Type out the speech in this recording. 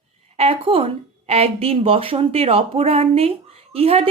এখন একদিন বসন্তের অপরাহ্নে ইহাদের।